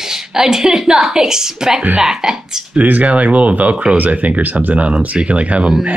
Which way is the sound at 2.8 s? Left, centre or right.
Right.